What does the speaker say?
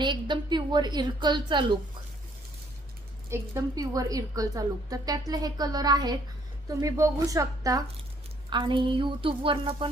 एकदम pure इरकलचा look, एकदम pure इरकलचा look. तर त्यातले हे कलर आहेत, तुम्ही बघू शकता आणि यूट्यूबवरनं पण.